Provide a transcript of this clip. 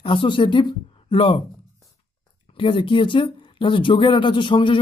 Associative ল, ঠিক আছে? কী হচ্ছে না হচ্ছে যোগের একটা হচ্ছে সংযোজন।